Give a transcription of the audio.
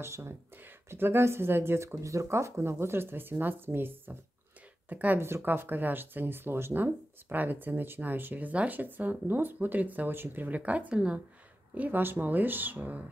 Предлагаю связать детскую безрукавку на возраст 18 месяцев. Такая безрукавка вяжется несложно, справится и начинающая вязальщица, но смотрится очень привлекательно, и ваш малыш